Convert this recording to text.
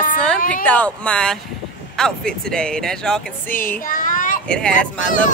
My son picked out my outfit today, and as y'all can see, it has my lovely